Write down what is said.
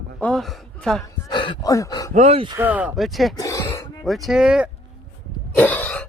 자, 어휴. 어이샤. 옳지. 옳지.